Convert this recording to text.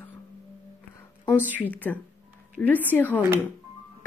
Ensuite, le sérum.